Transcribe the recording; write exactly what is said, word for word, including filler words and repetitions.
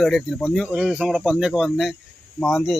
കേടുവരുത്തി. പന്നി ഒരു ദിവസം ഇവിടെ പന്നിയൊക്കെ വന്ന് മാന്തി.